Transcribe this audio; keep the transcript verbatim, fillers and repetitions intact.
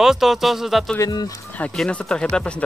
Todos, todos, todos esos datos vienen aquí en esta tarjeta de presentación.